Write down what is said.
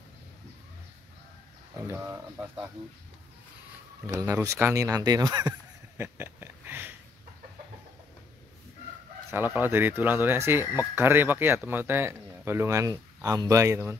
Sama ampas tahu. Tinggal neruskan nih nanti. Salah kalau dari tulang-tulangnya sih megar ya Pak ya, teman-teman. Iya. Balungan amba ya teman.